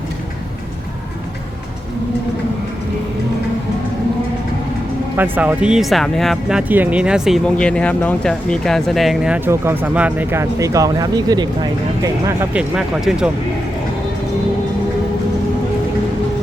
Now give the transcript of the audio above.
วันเสาร์ที่ 23 นะครับ หน้าที่อย่างนี้นะฮะ4โมงเย็นนะครับ น้องจะมีการแสดงนะฮะโชว์ความสามารถในการตีกลองนะครับ นี่คือเด็กไทยนะครับ เก่งมากครับ เก่งมากขอชื่นชม